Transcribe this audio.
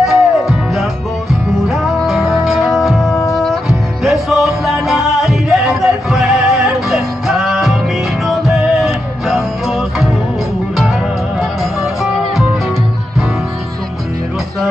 La Angostura le soplan aires del fuerte camino de la Angostura. Con su sombrero.